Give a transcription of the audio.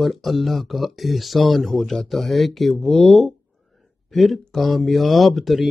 पर अल्लाह का एहसान हो जाता है कि वो फिर कामयाब तरीन।